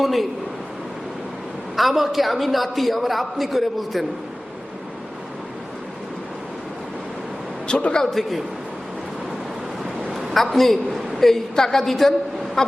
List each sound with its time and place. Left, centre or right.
0.0 s a woman's voice: centre
1.7 s a man's voice: centre
7.7 s a man's voice: left
8.0 s a man's voice: centre
10.1 s a man's voice: centre
12.6 s vehicle: centre